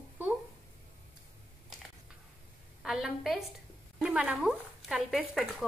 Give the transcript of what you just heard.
ఉప్పు, అల్లం పేస్ట్ మనము కలిపేసి పెట్టుకోవాలి.